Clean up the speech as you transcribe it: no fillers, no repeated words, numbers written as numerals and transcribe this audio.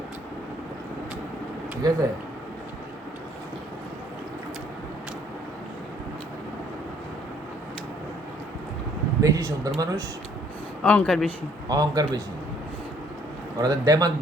ঠিক আছে। বেশি সুন্দর মানুষ অহংকার বেশি। অহংকার বেশি, ওরা দেমাগ।